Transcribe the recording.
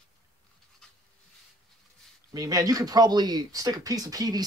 I mean, man, you could probably stick a piece of PVC.